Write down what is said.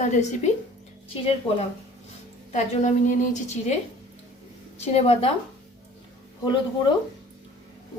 Recipe চিড়ের pulao. তার জন্য আমি নিয়ে নিয়েছি চিড়ে, চিনে বাদাম, হলুদ গুঁড়ো।